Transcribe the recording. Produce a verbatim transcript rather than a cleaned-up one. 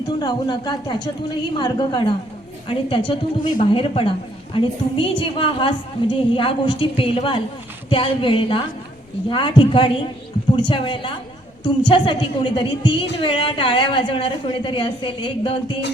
राहू नका, त्याच्यातूनही मार्ग काढा आणि त्याच्यातून तुम्ही बाहेर पडा. आणि तुम्ही जेव्हा हा म्हणजे ह्या गोष्टी पेलवाल, त्या वेळेला ह्या ठिकाणी पुढच्या वेळेला तुमच्यासाठी कोणीतरी तीन वेळा टाळ्या वाजवणारं कोणीतरी असेल. एक, दोन, तीन.